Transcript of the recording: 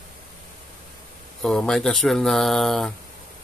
Oh, might as well na.